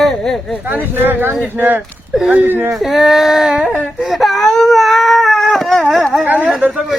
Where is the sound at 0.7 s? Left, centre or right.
Right.